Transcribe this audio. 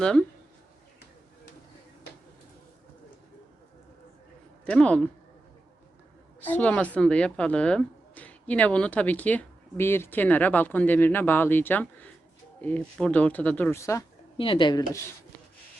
Değil mi oğlum? Sulamasını da yapalım. Yine bunu tabii ki bir kenara, balkon demirine bağlayacağım. Burada ortada durursa yine devrilir.